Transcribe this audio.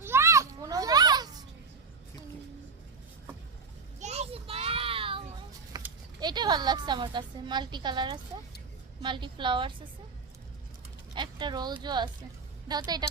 Yes. এটা ভালো লাগছে আমার কাছে, মাল্টি কালার আছে, মাল্টি ফ্লাওয়ার্স আছে, একটা রোজও আছে। দাও তো এটা।